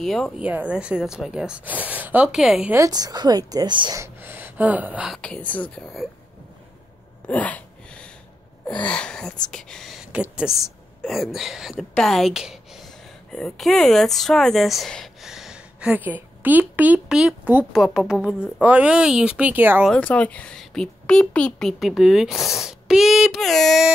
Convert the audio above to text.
Yeah, that's it. That's my guess. Okay, let's create this. Okay, this is good. Let's get this in the bag. Okay, let's try this. Okay. Beep, beep, beep, boop, boop, boop, boop. Oh, really? You speak it out. Sorry. Beep, beep, beep, beep, beep, beep, beep.